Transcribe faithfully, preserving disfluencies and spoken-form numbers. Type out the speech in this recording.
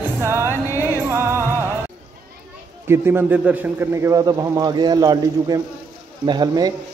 कीर्ति मंदिर दर्शन करने के बाद अब हम आ गए हैं लाडली जू के महल में।